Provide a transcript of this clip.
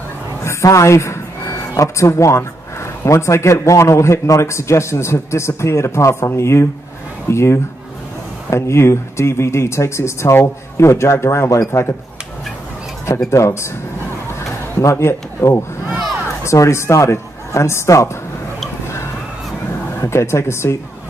5 up to 1. Once I get 1, all hypnotic suggestions have disappeared apart from you, you, and you. DVD takes its toll. You are dragged around by a pack of dogs. Not yet. Oh, it's already started. And stop. Okay, take a seat.